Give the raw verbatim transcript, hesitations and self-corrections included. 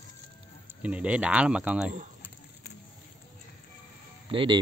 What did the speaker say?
Cái này đế đã lắm bà con ơi. Đế đều.